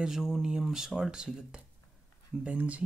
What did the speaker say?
ಡೈಅಜೋನಿಯಂ salt ಸಿಗುತ್ತೆ.